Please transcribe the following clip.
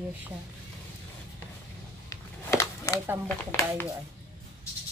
Siya. Ay tambok ko kayo ay.